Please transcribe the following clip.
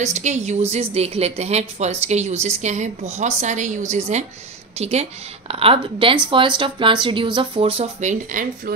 Forest के uses देख लेते हैं। फॉरेस्ट के यूजेस क्या हैं? बहुत सारे यूजेस हैं, ठीक है। अब dense forest of plants reduce the force of wind and flow।